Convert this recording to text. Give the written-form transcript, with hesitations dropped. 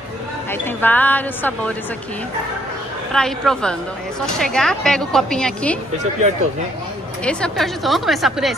Aí tem vários sabores aqui pra ir provando. É só chegar, pega o copinho aqui. Esse é o pior de todos, né? Esse é o pior de todos. Vamos começar por esse?